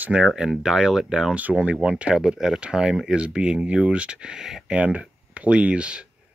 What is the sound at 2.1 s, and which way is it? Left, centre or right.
Speech, centre.